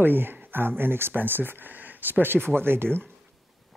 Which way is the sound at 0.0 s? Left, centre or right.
Right.